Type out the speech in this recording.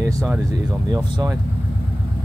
Near side as it is on the offside.